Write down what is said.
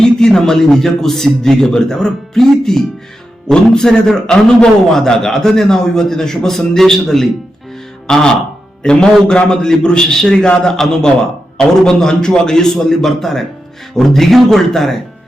ಪ್ರೀತಿ ನಮ್ಮಲ್ಲಿ ನಿಜಕ್ಕೂ ಸಿದ್ಧಿಗೆ ಬರುತ್ತೆ. ಅವರ ಪ್ರೀತಿ ಒಂದ್ಸರಿ ಅದರ ಅನುಭವವಾದಾಗ, ಅದನ್ನೇ ನಾವು ಇವತ್ತಿನ ಶುಭ ಸಂದೇಶದಲ್ಲಿ ಆ ಎಮ್ಮಾವು ಗ್ರಾಮದಲ್ಲಿ ಇಬ್ಬರು ಶಿಷ್ಯರಿಗಾದ ಅನುಭವ, ಅವರು ಬಂದು ಹಂಚುವಾಗ ಯೇಸು ಅಲ್ಲಿ ಬರ್ತಾರೆ, ಅವರು ದಿಗಿಲ್ಗೊಳ್ತಾರೆ.